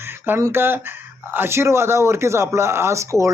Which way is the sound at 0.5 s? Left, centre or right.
Right.